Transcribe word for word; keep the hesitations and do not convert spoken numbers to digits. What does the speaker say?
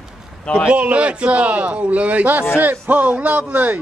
Good ball, Louis. Good ball, Louis. That's it, Paul. Lovely.